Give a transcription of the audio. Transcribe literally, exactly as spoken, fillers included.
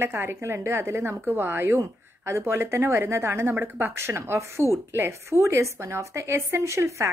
കാര്യങ്ങളുണ്ട്. അതിൽ നമുക്ക് വായുവും അതുപോലെ തന്നെ വരുന്നതാണ് നമ്മുടെ ഭക്ഷണം ഓർ ഫുഡ്, അല്ലേ? Food is one of the essential.